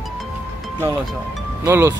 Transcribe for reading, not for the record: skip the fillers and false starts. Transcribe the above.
Non lo so. Non lo so.